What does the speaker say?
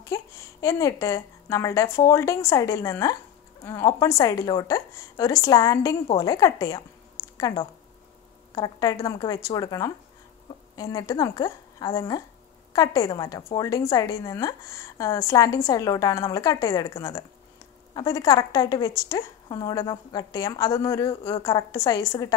Okay, എന്നിട്ട് നമ്മളുടെ folding സൈഡിൽ നിന്ന് ഓപ്പൺ സൈഡിലോട്ട് ഒരു സ്ലാൻഡിങ് പോലെ കട്ട് ചെയ്യാം. കണ്ടോ, കറക്റ്റായിട്ട് നമുക്ക് വെച്ച് കൊടുക്കണം. എന്നിട്ട് നമുക്ക് അതങ്ങ് കട്ട് ചെയ്ത് മാറ്റാം. ഫോൾഡിങ് സൈഡിൽ നിന്ന് സ്ലാൻഡിങ് സൈഡിലോട്ടാണ് നമ്മൾ കട്ട് ചെയ്തെടുക്കുന്നത്. അപ്പോൾ ഇത് കറക്റ്റായിട്ട് വെച്ചിട്ട് ഒന്നുകൂടെ ഒന്ന് കട്ട് ചെയ്യാം. അതൊന്നൊരു കറക്റ്റ് സൈസ് കിട്ടാൻ.